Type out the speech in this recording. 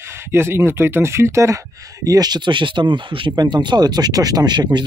Jest inny tutaj ten filtr i jeszcze coś jest tam, już nie pamiętam co, ale coś tam się jakimś